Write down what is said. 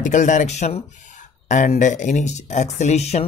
Vertical direction and any acceleration.